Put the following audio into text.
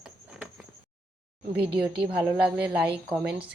ভিডিওটি ভালো লাগলে লাইক, কমেন্টস।